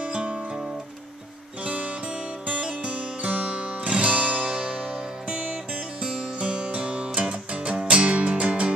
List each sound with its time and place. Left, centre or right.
0.0 s music: right
1.6 s music: right
4.5 s music: right